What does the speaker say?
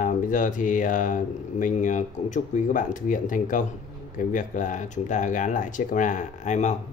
Bây giờ thì mình cũng chúc quý các bạn thực hiện thành công cái việc là chúng ta gán lại chiếc camera Imou.